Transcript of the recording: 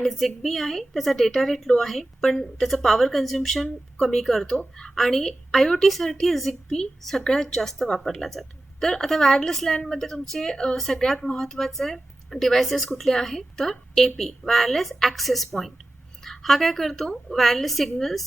आणि झिगबी आहे, त्याचा data rate low आहे, पण त्याचं पॉवर कन्झम्पशन कमी करतो आणि IoTसाठी झिगबी सगळ्यात जास्त वापरला जातो. तर आता वायरलेस लॅनमध्ये तुमचे सगळ्यात महत्त्वाचे डिव्हायसेस कुठले आहेत? तर AP, wireless access point. हा काय करतो? Wireless signals.